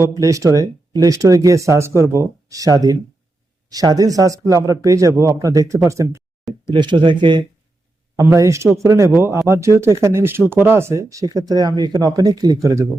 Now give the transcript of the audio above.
Play স্টোরে গিয়ে search করব স্বাধীন। স্বাধীন সার্চ করলে আমরা পেয়ে যাব। আপনারা দেখতে পাচ্ছেন, প্লে স্টোর থেকে আমরা ইনস্টল করে নেব। আমার যেহেতু এখানে ইনস্টল করা আছে, সেক্ষেত্রে আমি এখানে ওপেনে ক্লিক করে দেব।